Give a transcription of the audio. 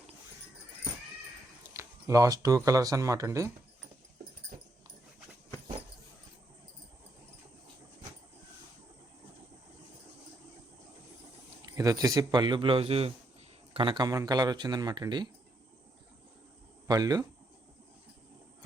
Last 2 colours అనమాట అండి. ఇది వచ్చేసి పళ్ళు బ్లౌజు కనకాంబరం కలర్ వచ్చిందనమాట అండి. పళ్ళు.